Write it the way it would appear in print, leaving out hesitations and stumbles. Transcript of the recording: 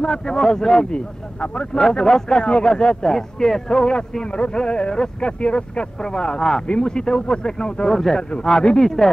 Co zrobić? A proč máte Rozkaz nie gazeta. Jistě, souhlasím, rozkaz je rozkaz pro vás. Vy musíte uposlechnout toho rozkazu. Dobře, A vy byste.